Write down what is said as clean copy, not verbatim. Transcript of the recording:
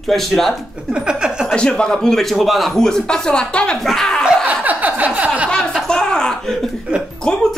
Tu é tirado? Imagina, vagabundo vai te roubar na rua assim, passa lá, toma! Toma essa porra! Como